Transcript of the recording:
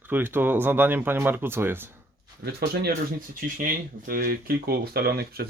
Których to zadaniem, panie Marku, co jest? Wytworzenie różnicy ciśnień w kilku ustalonych przez